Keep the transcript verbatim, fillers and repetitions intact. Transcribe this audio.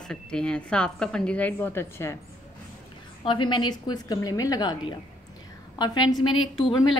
सकते हैं। साफ का फंजीसाइड बहुत अच्छा है। और फिर मैंने इसको इस गमले में लगा दिया। और फ्रेंड्स मैंने अक्टूबर में।